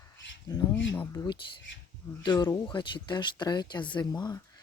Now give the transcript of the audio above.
Ну, мабуть, друга чи теж третя зима.